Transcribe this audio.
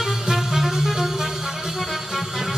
(no speech)